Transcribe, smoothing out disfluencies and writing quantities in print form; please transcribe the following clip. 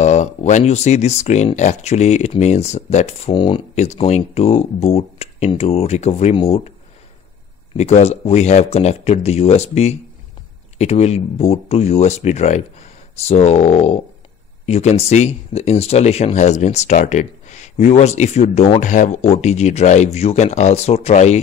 When you see this screen, actually it means that phone is going to boot into recovery mode because we have connected the USB. It will boot to USB drive. So you can see the installation has been started. Viewers, if you don't have OTG drive, you can also try.